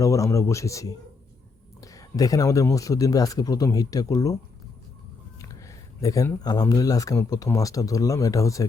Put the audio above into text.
বরাবর আমরা বসেছি। দেখেন আমাদের মুসলিউদ্দিন ভাই আজকে প্রথম হিটটা করলো। দেখেন আলহামদুলিল্লাহ আজকে আমি প্রথম মাছটা ধরলাম। এটা হচ্ছে।